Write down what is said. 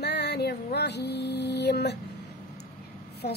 الرحيم.